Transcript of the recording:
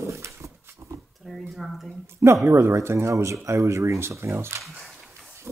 Did I read the wrong thing? No, you read the right thing. I was reading something else.